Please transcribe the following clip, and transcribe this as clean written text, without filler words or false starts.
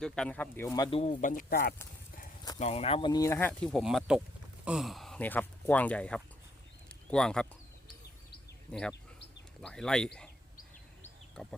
ด้วยกันครับ เดี๋ยวมาดูบรรยากาศ หนองน้ำวันนี้นะฮะที่ผมมาตก นี่ครับ กว้างใหญ่ครับ กว้างครับ นี่ครับ หลายไร่ กับ